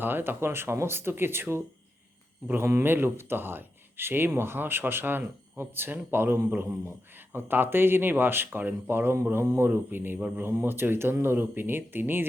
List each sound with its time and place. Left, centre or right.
0.0 s speech: right